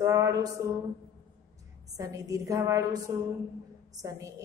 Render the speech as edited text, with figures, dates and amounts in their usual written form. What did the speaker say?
વાળું સુ, સની દીર્ઘાવાળું સુ, સની.